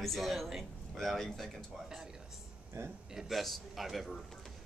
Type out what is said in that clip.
Absolutely. Without even thinking twice. Fabulous. Yeah? The best I've ever.